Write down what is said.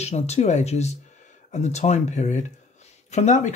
On two ages and the time period. From that we